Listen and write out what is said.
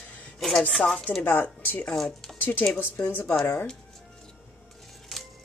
Is I've softened about 2 tablespoons of butter.